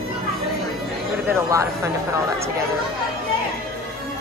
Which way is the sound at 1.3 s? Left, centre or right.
Centre.